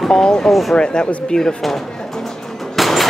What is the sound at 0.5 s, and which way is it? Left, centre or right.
Speech, centre.